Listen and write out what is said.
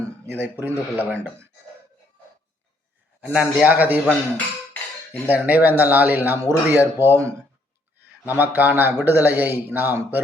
இதை புரிந்து கொள்ள வேண்டும். அண்ணன் தியாகதீபன் இந்த நினைவேந்தல் நாளில் நாம் உறுதியேற்போம். நமக்கான விடுதலையை நாம்.